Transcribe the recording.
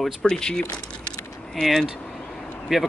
It's pretty cheap, and if you have a